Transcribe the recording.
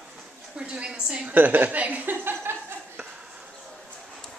We're doing the same thing, I think.